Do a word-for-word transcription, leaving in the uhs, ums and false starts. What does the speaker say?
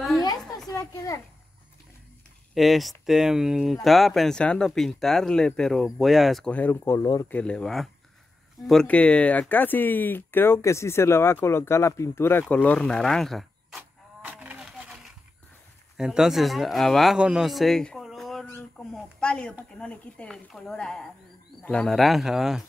¿Y esto se va a quedar? Este, estaba pensando pintarle, pero voy a escoger un color que le va. Porque acá sí creo que sí se le va a colocar la pintura color naranja. Entonces abajo no sé. Un color como pálido para que no le quite el color a la naranja, va.